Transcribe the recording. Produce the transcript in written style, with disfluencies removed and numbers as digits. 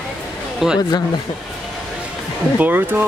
What? What's down there? Boruto.